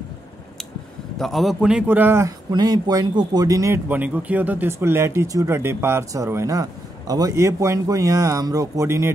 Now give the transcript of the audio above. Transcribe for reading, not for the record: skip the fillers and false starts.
त अब कुनै कुरा, कुनै पोइन्टको कोअर्डिनेट भनेको के हो त? त्यसको ल्याटिच्युड र डेपार्चर हो, हैन? अब ए पोइन्टको यहाँ हाम्रो कोअर्डिनेट।